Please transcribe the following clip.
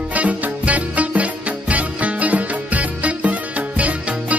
(no speech)